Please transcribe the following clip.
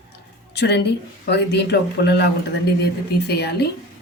చూడండి, దీంట్లో ఒక పుల్లలాగా ఉంటుందండి, ఇది అయితే తీసేయాలి.